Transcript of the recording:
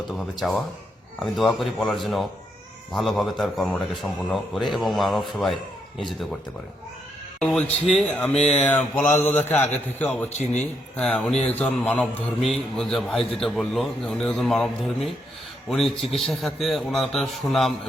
ভাবে চাওয়া। আমি দোয়া করি পলাশ যেন ভালোভাবে তার কর্মটাকে সম্পূর্ণ করে এবং মানব সেবায় নিয়োজিত করতে পারে। বলছি, আমি পলাশ দাদাকে আগে থেকে চিনি। হ্যাঁ, উনি একজন মানবধর্মী, যে ভাই যেটা বললো যে উনি একজন মানবধর্মী। উনি চিকিৎসা খাতে ওনার একটা সুনাম।